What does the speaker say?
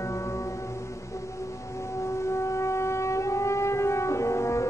(no speech)